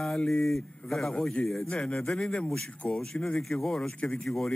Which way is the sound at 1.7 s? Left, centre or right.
Centre.